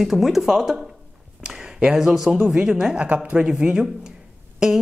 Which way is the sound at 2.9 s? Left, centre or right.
Right.